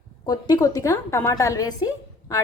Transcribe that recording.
కొద్ది కొద్దిగా టమాటాలు వేసి.